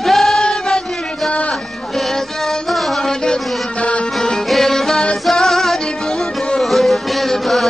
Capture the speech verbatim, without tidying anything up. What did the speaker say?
Elbasani bulur.